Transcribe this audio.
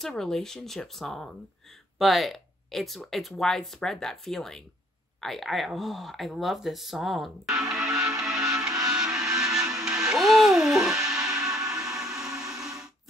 It's a relationship song, but it's widespread, that feeling. I love this song. Ooh.